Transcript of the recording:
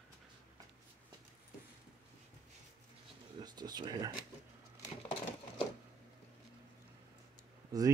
What is this right here? Z.